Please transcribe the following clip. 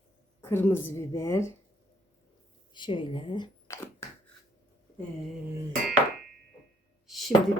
Kırmızı biber. Şöyle. Şimdi.